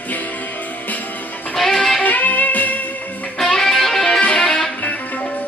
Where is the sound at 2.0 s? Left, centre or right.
Left.